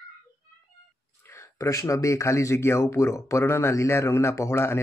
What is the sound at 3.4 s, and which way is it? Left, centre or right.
Speech, left.